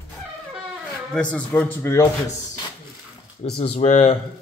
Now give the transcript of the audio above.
This is going to be the office. This is where